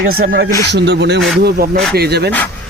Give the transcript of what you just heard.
কাছে আপনারা কিন্তু সুন্দরবনের মধু আপনারা পেয়ে যাবেন।